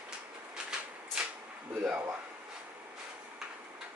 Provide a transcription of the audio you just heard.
เบื่อว่ะ